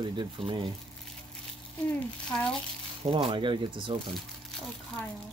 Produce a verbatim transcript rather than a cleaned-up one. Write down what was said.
What he did for me. Mm, Kyle. Hold on, I gotta get this open. Oh, Kyle.